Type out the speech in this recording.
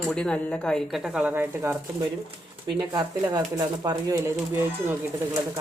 മുടി നല്ല കരിക്കട്ട കളറായിട്ട് കറുത്തും വരും. പിന്നെ കറുത്തില്ല കറുത്തില്ല എന്ന് പറയുകയില്ല. ഇത് ഉപയോഗിച്ച് നോക്കിയിട്ട് നിങ്ങളത്.